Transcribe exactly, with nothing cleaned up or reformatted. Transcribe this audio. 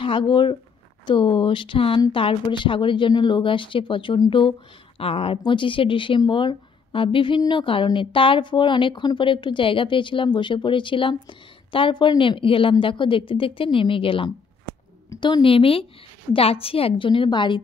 সাগর তো স্নান, তারপরে সাগরের জন্য লোক আসছে প্রচণ্ড। আর পঁচিশে ডিসেম্বর বিভিন্ন কারণে। তারপর অনেকক্ষণ পরে একটু জায়গা পেয়েছিলাম, বসে পড়েছিলাম। তারপর নেমে গেলাম, দেখো দেখতে দেখতে নেমে গেলাম। তো নেমে যাচ্ছি একজনের বাড়ি।